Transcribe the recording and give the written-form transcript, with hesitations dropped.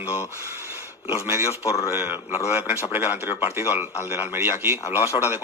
Los medios por la rueda de prensa previa al anterior partido, al de la Almería aquí. Hablabas ahora de